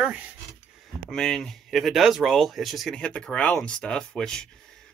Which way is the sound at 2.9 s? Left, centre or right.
Centre.